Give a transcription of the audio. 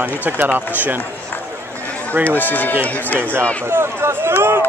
He took that off the shin. Regular season game, he stays out, but.